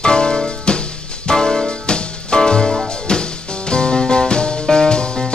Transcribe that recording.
(no speech)